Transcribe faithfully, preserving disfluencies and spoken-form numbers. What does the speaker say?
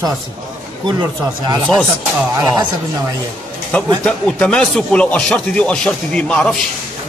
رصاصي، كله رصاصي على رصاصي. حسب آه على آه. حسب النوعيات. طب والت- والتماسك، ولو قشرت دي وقشرت دي ما أعرفش.